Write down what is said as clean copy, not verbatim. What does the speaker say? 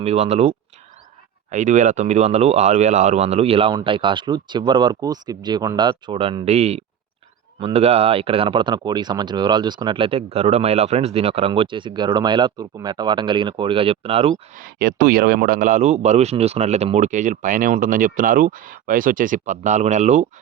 900, 5900, 6600 ఇలా ఉంటాయి కాస్ట్లు. చివరి వరకు స్కిప్ చేయకుండా చూడండి. ముందుగా ఇక్కడ కనపడుతున్న కోడికి సంబంధించిన వివరాలు చూసుకున్నట్లయితే గరుడ మైల ఫ్రెండ్స్. దీని యొక్క రంగు వచ్చేసి గరుడ మైల, తూర్పు మెట్టవాటం కలిగిన కోడిగా చెప్తున్నారు. ఎత్తు 23 అంగుళాలు, బరువు విషయం చూసుకున్నట్లయితే 3 కేజీలు పైనే ఉంటుందని చెప్తున్నారు. వయసు వచ్చేసి 14 నెలలు.